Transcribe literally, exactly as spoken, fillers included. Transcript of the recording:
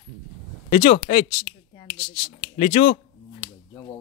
લીચુ, એ લીચુ.